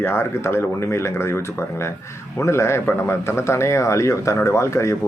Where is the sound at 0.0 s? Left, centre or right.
Left.